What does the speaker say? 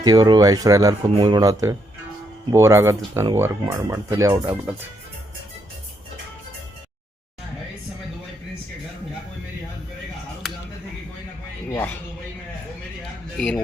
ದೇವರು ಐಶ್ವರ್ಯ ಎಲ್ಲಾರು ಕುಂತ್ ಮೂವಿ ನೋಡತ್ತೇವೆ. ಬೋರ್ ಆಗತ್ತಿತ್ತು ನನಗೆ, ವರ್ಕ್ ಮಾಡಿ ಮಾಡಿ ತಲೆ ಔಟ್ ಆಗ್ಬಿಟ್ಟತ್ತೆ. ವಾಹ್, ಏನು.